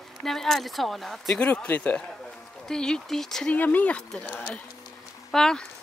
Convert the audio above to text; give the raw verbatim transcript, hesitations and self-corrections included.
Nej men ärligt talat. Det går upp lite. Det är ju det är tre meter där. Va?